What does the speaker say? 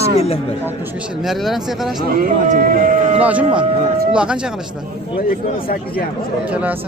51. 65 50. Narilar ham sizga qarashlimi? Xunojinmi? Ular qancha qilishdi? Ular ikkovini 8,5. Ikkalasi.